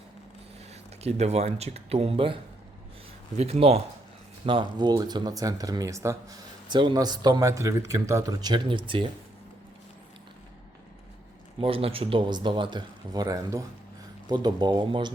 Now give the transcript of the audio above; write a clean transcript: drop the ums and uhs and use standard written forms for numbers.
Такий диванчик, тумби. Вікно на вулицю, на центр міста. Це у нас 100 метрів від кінотеатру Чернівці. Можна чудово здавати в оренду. Подобово можна.